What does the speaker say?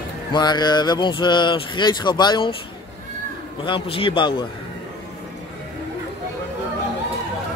Maar we hebben ons gereedschap bij ons. We gaan plezier bouwen.